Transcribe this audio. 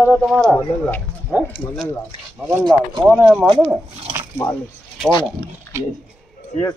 तुम्हारा मदन लाल। मदन लाल। मदन लाल कौन है मालूम है? मालिक। कौन है? ये।